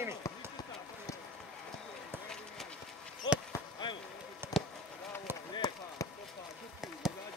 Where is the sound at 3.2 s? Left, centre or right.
Left.